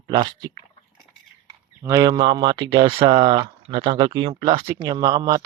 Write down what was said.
Plastic. Ngayon mga kamatik, dahil sa natanggal ko yung plastic niya mga kamatik,